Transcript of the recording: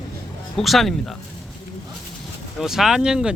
국산입니다. 요 4년근.